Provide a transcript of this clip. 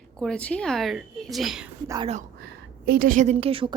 করেছি। আর এই যে দাঁড়াও, এইটা সেদিনকে।